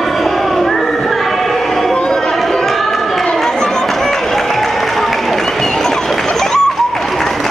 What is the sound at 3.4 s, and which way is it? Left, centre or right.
Chatter, centre.